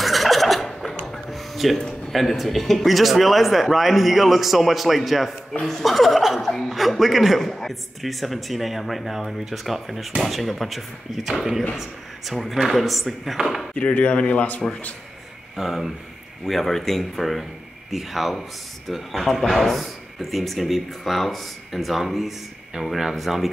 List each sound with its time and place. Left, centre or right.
0.0 s a sound: centre
2.1 s a man's voice: centre
5.5 s a man's voice: centre
13.7 s speech: left
15.5 s a man's voice: centre
16.4 s a man's voice: centre